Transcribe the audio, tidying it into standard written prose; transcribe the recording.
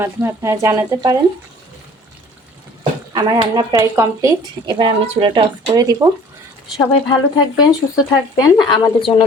মাধ্যমে আপনারা জানাতে পারেন। আমার রান্না প্রায় কমপ্লিট। এবার আমি চুলাটা অফ করে দিব। সবাই ভালো থাকবেন, সুস্থ থাকবেন, আমাদের জন্য।